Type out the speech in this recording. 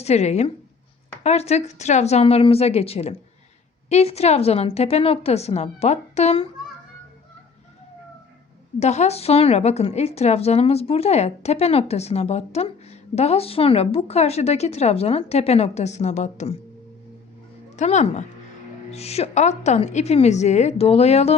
Göstereyim. Artık trabzanlarımıza geçelim. İlk trabzanın tepe noktasına battım. Daha sonra bakın ilk trabzanımız burada ya, tepe noktasına battım. Daha sonra bu karşıdaki trabzanın tepe noktasına battım. Tamam mı? Şu alttan ipimizi dolayalım.